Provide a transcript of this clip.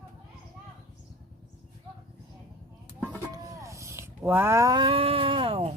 ว้าว